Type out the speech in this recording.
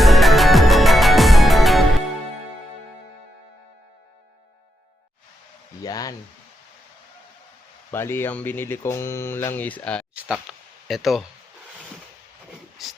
Yan. Bali, ang binili kong langis ay stock. Ito.